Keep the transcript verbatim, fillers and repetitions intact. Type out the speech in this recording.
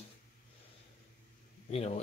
You know,